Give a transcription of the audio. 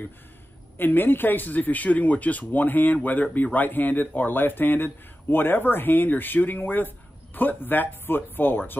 In many cases, if you're shooting with just one hand, whether it be right-handed or left-handed, whatever hand you're shooting with, put that foot forward. So